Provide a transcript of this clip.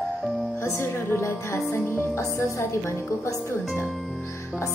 हजुरहरूलाई थाहा छ नि, असल साथी भनेको कस्तो हुन्छ?